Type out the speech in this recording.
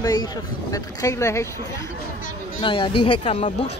Bezig met gele hesjes. Nou ja, die hek aan mijn boes.